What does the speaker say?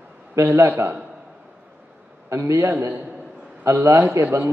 पहला काम, अंबिया ने अल्लाह के बंदे।